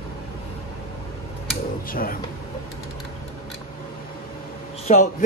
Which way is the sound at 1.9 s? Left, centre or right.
Left.